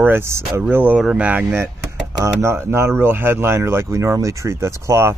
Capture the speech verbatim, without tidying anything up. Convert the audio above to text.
It's a real odor magnet, uh, not, not a real headliner like we normally treat that's cloth.